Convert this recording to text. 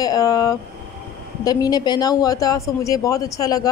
Dummy ने पहना हुआ था। सो मुझे बहुत अच्छा लगा।